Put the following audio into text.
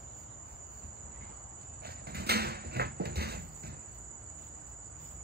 (no speech)